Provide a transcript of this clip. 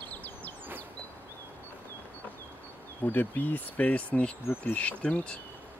Wo der B-Space nicht wirklich stimmt.